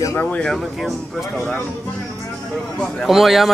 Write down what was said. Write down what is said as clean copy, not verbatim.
Andamos llegando aquí a un restaurante. ¿Cómo se llama?